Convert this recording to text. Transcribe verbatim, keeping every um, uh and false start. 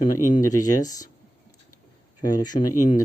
Şunu indireceğiz. Şöyle şunu indir.